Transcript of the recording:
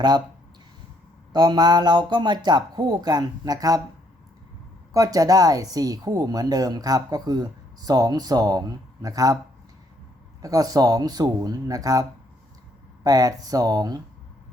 ครับ ต่อมาเราก็มาจับคู่กันนะครับ ก็จะได้ 4 คู่เหมือนเดิมครับ ก็คือ 2 2 นะครับ แล้วก็ 2 0 นะครับ 8 2